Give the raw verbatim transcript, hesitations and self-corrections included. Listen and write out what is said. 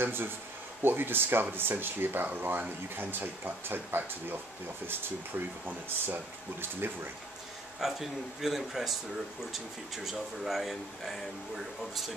Terms of what have you discovered essentially about Orion that you can take back, take back to the, off, the office to improve upon its uh, what it's delivering? I've been really impressed with the reporting features of Orion. Um, we're obviously